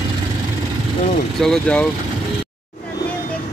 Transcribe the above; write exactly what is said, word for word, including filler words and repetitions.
चलो चलो जाओ।